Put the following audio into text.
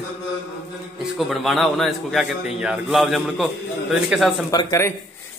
इसको बनवाना हो ना, इसको क्या कहते हैं यार, गुलाब जामुन को, तो इनके साथ संपर्क करें।